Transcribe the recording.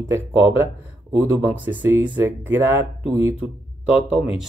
Intercobra, o do Banco C6 é gratuito totalmente.